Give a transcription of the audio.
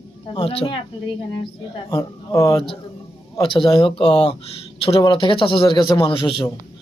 তার জন্য আমি আপনাদের এখানে আসছি। আচ্ছা, যাই হোক, ছোটবেলা থেকে চাচাদের কাছে মানুষ হয়েছো।